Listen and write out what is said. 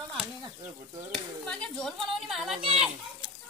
झोल बनाउने होला के?